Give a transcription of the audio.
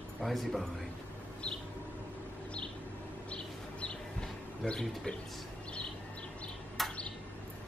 Bye bye. Love you to bits.